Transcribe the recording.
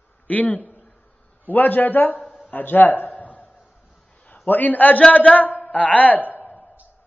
إن وجد أجاد وإن أجاد أعاد.